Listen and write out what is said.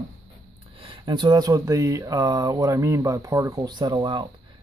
And so that's what I mean by particles settle out.